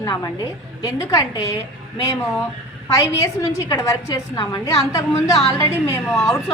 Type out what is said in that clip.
ఉన్నామండి. ఎందుకంటే మేము 5 ఇయర్స్ నుంచి ఇక్కడ వర్క్ చేస్తున్నామండి. అంతకుముందు ఆల్రెడీ మేము అవుట్.